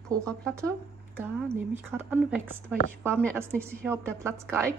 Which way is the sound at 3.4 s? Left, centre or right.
Centre.